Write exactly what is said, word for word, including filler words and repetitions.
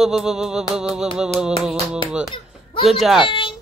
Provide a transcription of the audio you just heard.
Good job.